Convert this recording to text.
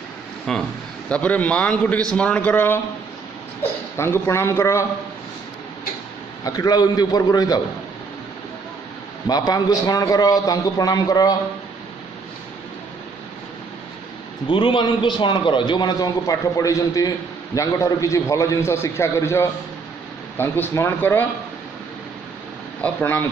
ହଁ, ତାପରେ ମାଆଙ୍କୁ ଟିକେ ସ୍ମରଣ କର, ତାଙ୍କୁ ପ୍ରଣାମ କର। ଆଖିଟୋଳାକୁ ଏମିତି ଉପରକୁ ରହିଥାଉ। ବାପାଙ୍କୁ ସ୍ମରଣ କର, ତାଙ୍କୁ ପ୍ରଣାମ କର। ଗୁରୁମାନଙ୍କୁ ସ୍ମରଣ କର, ଯେଉଁମାନେ ତୁମକୁ ପାଠ ପଢ଼େଇଛନ୍ତି, ଯାଙ୍କଠାରୁ କିଛି ଭଲ ଜିନିଷ ଶିକ୍ଷା କରିଛ, ତାଙ୍କୁ ସ୍ମରଣ କର ଆଉ ପ୍ରଣାମ।